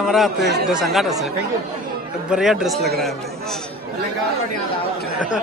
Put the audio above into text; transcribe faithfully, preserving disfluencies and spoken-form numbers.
हमारा तो ड्रेस अंगाट আছে, बढ़िया ड्रेस लग रहा है।